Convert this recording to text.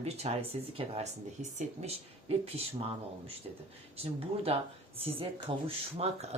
Bir çaresizlik enerjisinde hissetmiş ve pişman olmuş dedi. Şimdi burada size kavuşmak